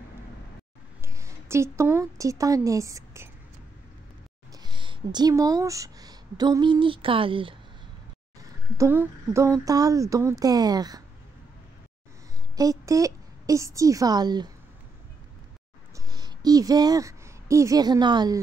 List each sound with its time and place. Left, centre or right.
1.0 s a woman's voice: centre
4.6 s a woman's voice: centre
12.5 s a woman's voice: centre
16.1 s a woman's voice: centre